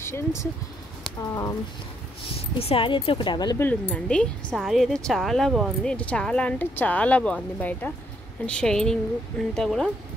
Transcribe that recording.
ఈ శారీ అయితే ఒకటి అవైలబుల్ ఉందండి. శారీ అయితే చాలా బాగుంది, అంటే చాలా అంటే చాలా బాగుంది బయట. అండ్ షైనింగ్ అంతా కూడా.